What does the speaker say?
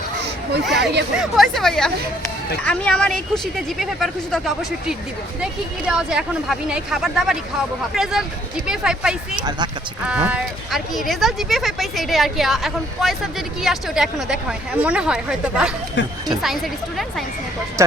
হয়েছে ভাইয়া। আমি আমার এই খুশিতে, জিপিএ 5 খুশিতে ওকে অবশ্যই ট্রিট দিব। দেখি কি দেওয়া যায়, এখনো ভাবি নাই। খাবার দাবারই খাওয়াবো ভাব। রেজাল্ট জিপিএ 5 পাইছি। আর ধাক্কাচ্ছে কেন, হ্যাঁ? আর আর কি, রেজাল্ট জিপিএ 5 পাইছি, এটাই আর কি। এখন কয় সাবজেক্ট কি আসছে ওটা এখনো দেখা হয়, হ্যাঁ, মনে হয় হয়তো বা। আমি সায়েন্সের স্টুডেন্ট, সায়েন্স নিয়ে পড়াশোনা।